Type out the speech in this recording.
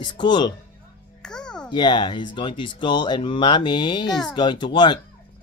School. Cool. Yeah, he's going to school and mommy is going to work.